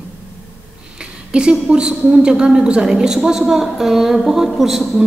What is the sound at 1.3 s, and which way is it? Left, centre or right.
A woman's voice, centre.